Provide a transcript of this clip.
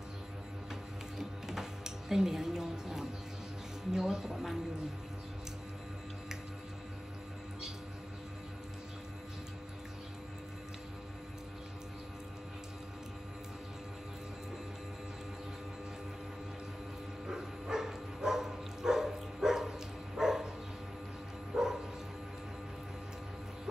ទិញវារាងញ័រស្រាប់ញ័រទុកឲ្យបានយូរ។